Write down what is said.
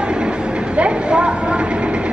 Next up.